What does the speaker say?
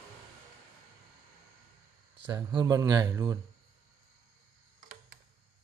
Sáng hơn ban ngày luôn.